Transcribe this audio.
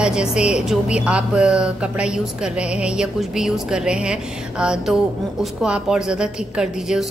जैसे जो भी आप कपड़ा यूज़ कर रहे हैं या कुछ भी यूज़ कर रहे हैं तो उसको आप और ज़्यादा थिक कर दीजिए।